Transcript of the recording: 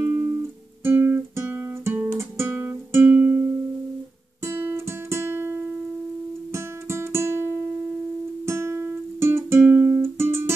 (no speech)